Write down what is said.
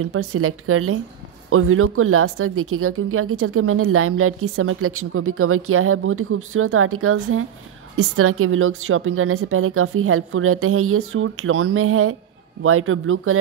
पर सिलेक्ट कर लें और व्लॉग को लास्ट तक देखिएगा, क्योंकि आगे चलकर मैंने लाइमलाइट की समर कलेक्शन को भी कवर किया है। बहुत ही खूबसूरत आर्टिकल्स हैं। इस तरह के व्लॉग्स शॉपिंग करने से पहले काफ़ी हेल्पफुल रहते हैं। ये सूट लॉन में है, वाइट और ब्लू कलर।